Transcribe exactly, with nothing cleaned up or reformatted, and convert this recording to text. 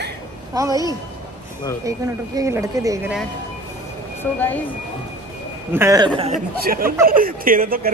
हाँ भाई एक मिनट रुकिए, ये लड़के देख रहे हैं। सो गाइस तेरे तो कर।